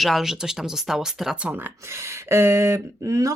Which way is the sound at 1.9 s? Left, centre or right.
Right.